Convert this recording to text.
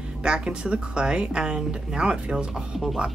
Back into the clay, and now it feels a whole lot